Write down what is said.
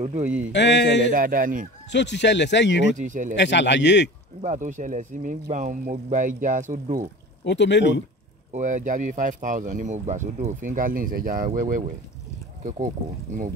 Lódò yìí, ó ń ṣẹlẹ̀ dáadáa ni. Ṣé ó ti ṣẹlẹ̀ sẹ́yìn rí? Ó ti ṣẹlẹ̀ Ẹ sí mi. ṣàlàyé. Nígbà tó ṣẹlẹ̀ sí mi gbà mo gba ẹja sódò. Ó tó mélòó? Ẹja bíi 5,000 ni mo gbà sódò, fingerlings, ẹja wẹ́wẹ́wẹ́ kékòkò ni mo.